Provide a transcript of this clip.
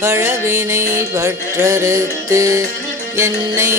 பழவினை பற்றறுத்து என்னை.